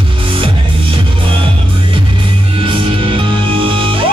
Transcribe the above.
Sanctuaries.